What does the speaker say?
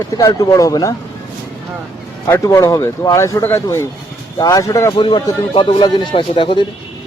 থেকে আর একটু বড় হবে না? আর একটু বড় হবে। তুমি 250 টাকায়, তুমি 250 টাকার পরিবর্তে তুমি কতগুলো জিনিস পাইছো দেখো দিন।